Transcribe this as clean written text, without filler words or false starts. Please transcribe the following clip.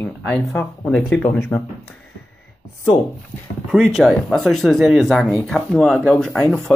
Einfach und er klebt auch nicht mehr. So, Preacher, was soll ich zur Serie sagen? Ich habe nur, glaube ich, eine Folge.